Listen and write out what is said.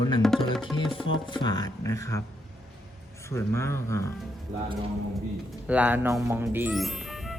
หนังจระเข้ฟอกฝาดนะครับ สวยมากอ่ะ ลานองมองดี ลานองมองดี